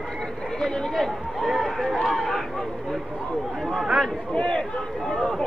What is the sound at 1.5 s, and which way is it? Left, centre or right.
Run, centre.